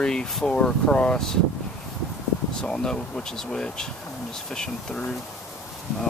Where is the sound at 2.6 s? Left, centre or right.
Centre.